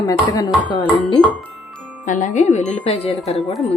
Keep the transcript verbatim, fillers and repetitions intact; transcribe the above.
మెత్తగా నూరుకోవాలండి. అలాగే వెల్లుల్లిపాయ జీలకర్ర కూడా.